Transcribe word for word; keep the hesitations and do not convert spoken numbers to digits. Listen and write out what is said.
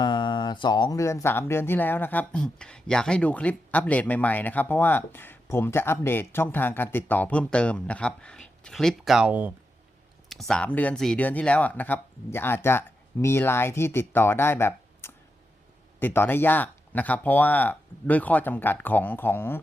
สองเดือน สาม เดือนที่แล้วนะครับ อยากให้ดูคลิปอัปเดตใหม่ๆนะครับ เพราะว่าผมจะอัปเดตช่องทางการติดต่อเพิ่มเติมนะครับ คลิปเก่า สาม เดือน สี่ เดือนที่แล้วนะครับ อาจจะมีไลน์ที่ติดต่อได้แบบ ติดต่อได้ยากนะครับ เพราะว่าด้วยข้อจำกัดของของ